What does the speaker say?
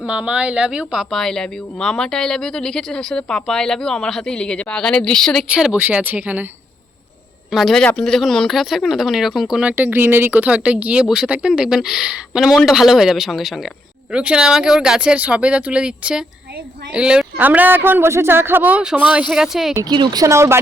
মামা I love you, papa I love you. মামাটা I love you তো লিখেছে, তার সাথে পাপা I love you আমার হাতেই লিখেছে। বাগানের দৃশ্য দেখছে আর বসে আছে এখানে। মাঝে মাঝে আপনাদের যখন মন খারাপ থাকবে না, তখন এরকম কোনো একটা গ্রিনারি কোথাও একটা গিয়ে বসে থাকবেন, দেখবেন মানে মনটা ভালো হয়ে যাবে সঙ্গে সঙ্গে। রুকসানা আমাকে ওর গাছের সবেদা তুলে দিচ্ছে। এগুলো আমরা এখন বসে চা খাবো, সোমাও এসে গেছে। কি রুকসানা ওর বাড়ি।